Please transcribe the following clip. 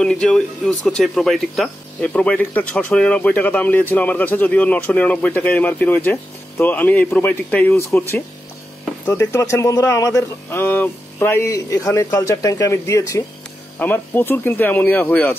নিজেও ইউজ করছি এই প্রোবায়োটিকটা। এই প্রোবায়োটিকটা 699 টাকা দাম নিয়েছিল আমার কাছে, যদিও 999 টাকা এমআরপি রয়েছে। তো আমি এই প্রোবায়োটিকটা ইউজ করছি। তো দেখতে পাচ্ছেন বন্ধুরা, আমাদের প্রায় এখানে কালচার ট্যাঙ্কে আমি দিয়েছি, আমার প্রচুর কিন্তু অ্যামোনিয়া হয়ে আছে।